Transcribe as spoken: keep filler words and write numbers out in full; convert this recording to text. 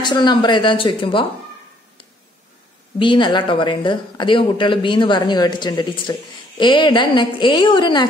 Natural number ഏതാന്ന് ചോദിക്കുമ്പോൾ B എന്നല്ല കേട്ടോ പറയുന്നത്. അധികം കുട്ടികൾ ബി എന്ന് പറഞ്ഞു കേട്ടിട്ടുണ്ട് ടീച്ചർ. എയുടെ എ ഒരു.